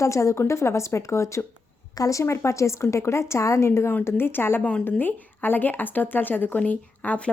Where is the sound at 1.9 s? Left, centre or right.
Left.